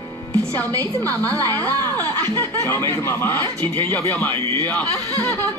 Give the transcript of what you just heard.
小梅子妈妈来了。小梅子妈妈，今天要不要买鱼啊？